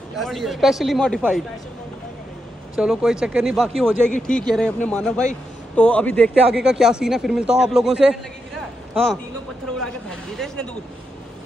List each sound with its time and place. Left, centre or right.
0.2 s a man's voice: centre
2.7 s a man's voice: centre